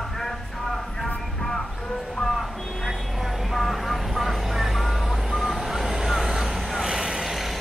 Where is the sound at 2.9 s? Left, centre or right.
Centre.